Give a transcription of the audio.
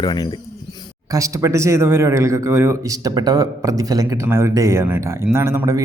പണിയുണ്ട്. കഷ്ടപ്പെട്ട് ചെയ്ത പരിപാടികൾക്കൊക്കെ ഒരു ഇഷ്ടപ്പെട്ട പ്രതിഫലം കിട്ടുന്ന ഒരു ഡേ ആണ് കേട്ടോ. ഇന്നാണ് നമ്മുടെ.